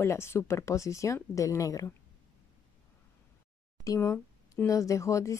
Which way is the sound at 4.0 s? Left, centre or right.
Left.